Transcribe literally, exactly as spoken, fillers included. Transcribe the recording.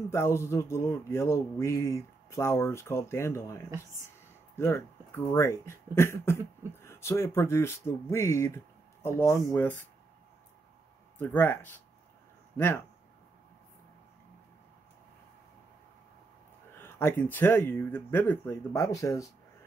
Thousands of little yellow weedy flowers called dandelions. Yes. They're great. So it produced the weed along with the grass. Now, I can tell you that biblically, the Bible says